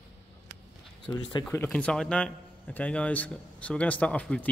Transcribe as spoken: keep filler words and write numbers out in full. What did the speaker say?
So we'll just take a quick look inside now. Okay guys, so we're gonna start off with the